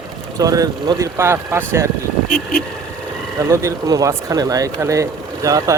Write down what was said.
চরের নদীর পাশে আর কি, নদীর কোনো মাঝখানে না। এখানে যাতায়াত।